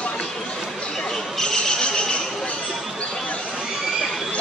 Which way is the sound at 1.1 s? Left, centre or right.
Centre.